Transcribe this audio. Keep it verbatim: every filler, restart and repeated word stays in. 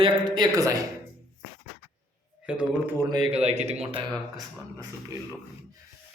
एक एकच आहे. हे दगड पूर्ण एकच आहे. किती मोठा आहे बघा, कसं बांधलं असेल पहिले लोकांनी.